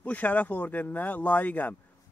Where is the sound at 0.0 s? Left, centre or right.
Left.